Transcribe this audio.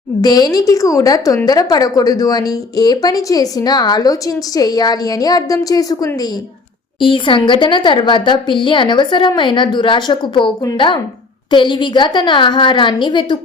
దేనికి కూడా తొందరపడకూడదు అని, ఏ పని చేసినా ఆలోచించి చేయాలి అని అర్థం చేసుకుంది. ఈ సంఘటన తర్వాత పిల్లి అనవసరమైన దురాశకు పోకుండా తెలివిగా తన ఆహారాన్ని.